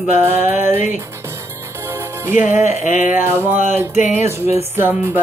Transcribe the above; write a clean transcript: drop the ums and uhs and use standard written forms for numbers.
Yeah, I wanna dance with somebody.